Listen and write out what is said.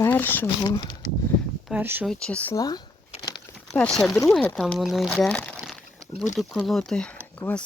Першого числа, перше, друге там воно йде, буду колоти.